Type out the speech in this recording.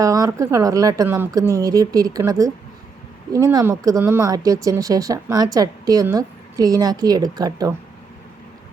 Dark കളറിലാട്ടോ നമുക്ക് നീര് കിട്ടിയിരിക്കണത്. ഇനി നമുക്കിതൊന്ന് മാറ്റി വെച്ചതിന് ശേഷം ആ ചട്ടി ഒന്ന് ക്ലീനാക്കി എടുക്കാം കേട്ടോ.